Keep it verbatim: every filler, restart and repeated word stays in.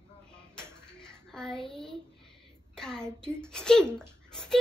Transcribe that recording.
I try to sing. Sing.